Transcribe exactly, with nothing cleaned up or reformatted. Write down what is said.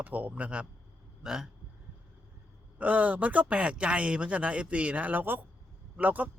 ผมนะครับ นะ เออ มันก็แปลกใจเหมือนกันนะ FC นะเราก็ เราก็